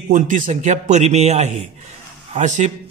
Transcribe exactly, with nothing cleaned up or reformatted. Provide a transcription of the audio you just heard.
कोणती संख्या परिमेय आहे असे.